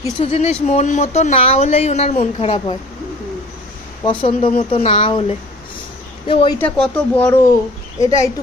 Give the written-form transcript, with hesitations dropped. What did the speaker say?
কিছু জিনিস মন মতো না হলেই ওনার মন খারাপ হয়, পছন্দ মতো না হলে। যে ওইটা কত বড়, এটা একটু।